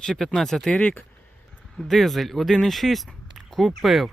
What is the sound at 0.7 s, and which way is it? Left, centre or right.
Speech, left.